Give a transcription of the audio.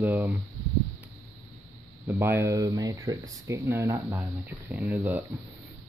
The biometric scan, no, not biometric scanner, the